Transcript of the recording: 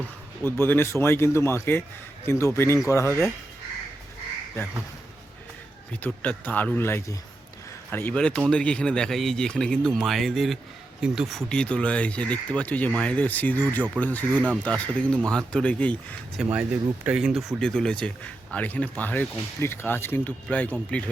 উদ্বোধনের সময় কিন্তু মাকে কিন্তু ওপেনিং করা হবে। দেখো ভিতরটা দারুণ লাগছে। আর এবারে তোমাদেরকে এখানে দেখাই, এই যে এখানে কিন্তু মায়েদের কিন্তু ফুটিয়ে তোলা হয়েছে। দেখতে পাচ্ছ যে মায়েদের সিঁদুর, যে অপারেশন সিঁদুর নাম, তার সাথে কিন্তু মাহাত্ম্য রেখেই সে মায়েদের রূপটাকে কিন্তু ফুটিয়ে তুলেছে। আর এখানে পাহাড়ের কমপ্লিট কাজ কিন্তু প্রায় কমপ্লিট।